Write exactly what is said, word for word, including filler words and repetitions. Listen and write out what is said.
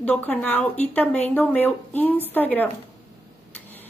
Do canal e também do meu Instagram.